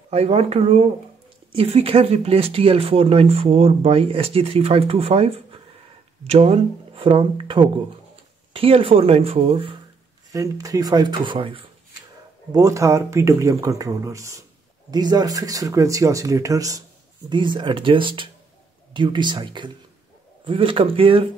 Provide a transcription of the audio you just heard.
I want to know if we can replace TL494 by SG3525. John from Togo. TL494 and 3525 both are PWM controllers. These are fixed frequency oscillators. These adjust duty cycle. We will compare.